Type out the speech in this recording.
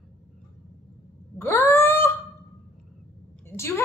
Girl, do you